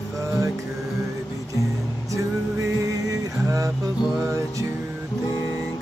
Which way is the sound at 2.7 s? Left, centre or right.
Right.